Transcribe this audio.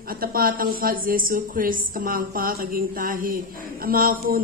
A tapa tangkhat Jesu Khrist ka Mangpa ka gingta hi. Ama khu.